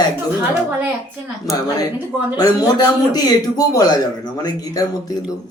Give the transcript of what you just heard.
একদমই ভালো বলা যাচ্ছে না। না, মানে কিন্তু গন্ধটা মানে মোটামুটি এটুকু বলা যাবে না, মানে ঘিটার মধ্যে কিন্তু।